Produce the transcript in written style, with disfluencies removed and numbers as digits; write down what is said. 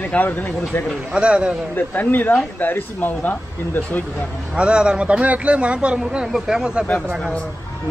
காவிரி தண்ணி கொண்டு சேர்க்கறது. அதான் அதான். இந்த தண்ணி தான், இந்த அரிசி மாவு தான் இந்த சுவைக்கு காரணம். அதான் அதான் நம்ம தமிழ்நாட்டிலே மணப்பாறை முறுக்கு ரொம்ப ஃபேமஸாக பேசுகிறாங்க.